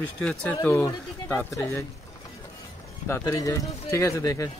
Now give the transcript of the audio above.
বৃষ্টি হচ্ছে, তো তাড়াতাড়ি যাই, তাড়াতাড়ি যাই। ঠিক আছে, দেখে।